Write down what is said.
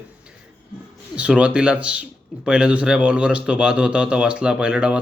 सुरुवातीलाच पहिल्या दुसऱ्या बॉलवरच तो बाद होता होता वाचला. पहिल्या डावात.